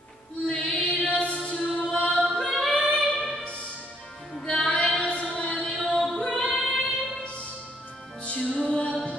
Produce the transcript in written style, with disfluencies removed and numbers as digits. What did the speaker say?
Lead us to a place, guide us with your grace to a